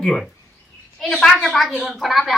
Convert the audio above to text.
કહેવાય? એને પાકે પાકી રોન પણ આપણે.